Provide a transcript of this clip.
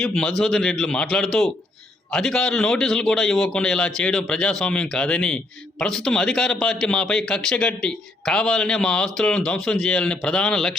మధుసూదన్ రెడ్డిలు మాట్లాడుతూ అధికారులు నోటీసులు కూడా ఇవ్వకుండా ఇలా చేయడం ప్రజాస్వామ్యం కాదని, ప్రస్తుతం అధికార పార్టీ మాపై కక్షగట్టి కావాలనే మా ఆస్తులను ధ్వంసం చేయాలని ప్రధాన లక్ష్యం.